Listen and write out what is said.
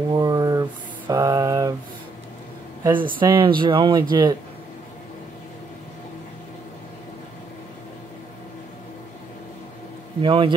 4, 5. As it stands, you only get